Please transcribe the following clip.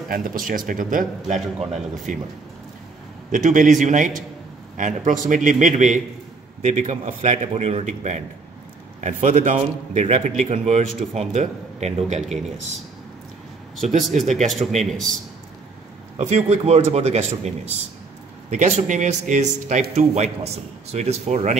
And the posterior aspect of the lateral condyle of the femur. The two bellies unite, and approximately midway they become a flat aponeurotic band, and further down they rapidly converge to form the tendocalcaneus. So this is the gastrocnemius. A few quick words about the gastrocnemius. The gastrocnemius is type 2 white muscle, so it is for running.